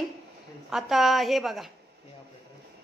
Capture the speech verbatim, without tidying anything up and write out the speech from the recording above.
आता हे बघा.